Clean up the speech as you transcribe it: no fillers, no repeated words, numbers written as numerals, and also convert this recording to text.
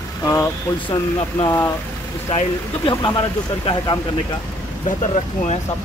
Position, अपना style, जो भी अपना हमारा जो तरीका है काम करने का, बेहतर रखे हुए हैं सब।